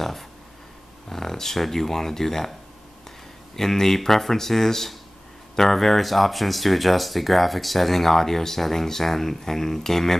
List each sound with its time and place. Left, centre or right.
1.0 s speech: centre
3.5 s speech: centre